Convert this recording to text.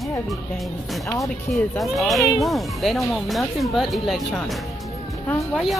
Everything. And all the kids, that's all they want. They don't want nothing but electronics. Huh? Why y'all?